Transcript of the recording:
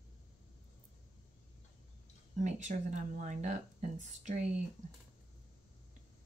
Make sure that I'm lined up and straight.